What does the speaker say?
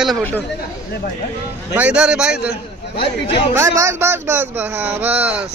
Photo भाई इधर है, भाई इधर। भाई बस बस बस बस, हाँ बस।